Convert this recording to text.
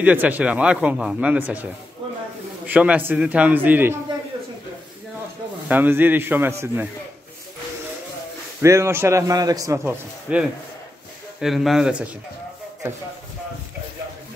Video çəkirəm, ay komutan, mən də çəkirəm. Şuşa məscidini təmizləyirik. Təmizləyirik Şuşa məscidini. Verin o şərəf mənə də qismət olsun. Verin. Verin, mənə də çəkin. Çəkin.